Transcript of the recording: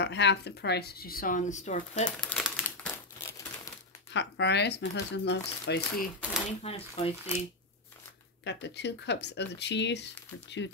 About half the price as you saw in the store clip. Hot fries. My husband loves spicy, any kind of spicy. Got the 2 cups of the cheese for 2.